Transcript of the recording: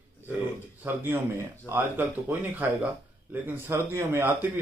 सर्दियों में, आजकल तो कोई नहीं खाएगा, लेकिन सर्दियों में आती भी।